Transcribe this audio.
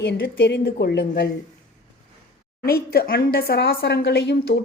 என்று தெரிந்து கொள்ளுங்கள். அனைத்து அண்ட சராசரங்களையும்.